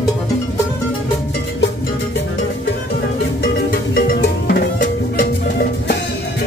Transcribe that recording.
(no speech)